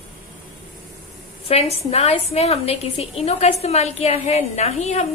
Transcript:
Friends, ना इसमें हमने किसी इनो का इस्तेमाल किया है, ना ही हमने।